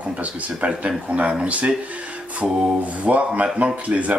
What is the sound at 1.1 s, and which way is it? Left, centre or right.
Speech, right.